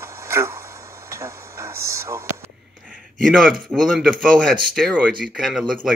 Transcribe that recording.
Through to my soul. You know, if Willem Dafoe had steroids, he'd kind of look like